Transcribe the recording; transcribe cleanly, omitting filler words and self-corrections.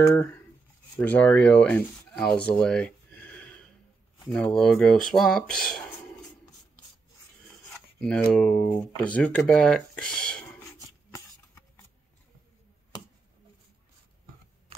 Rosario, and Alzolay. No logo swaps. No bazooka backs.